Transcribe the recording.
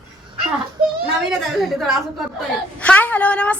नवीन आहे त्याच्यासाठी थोडं असं करतोय. हाय, हॅलो, नमस्कार.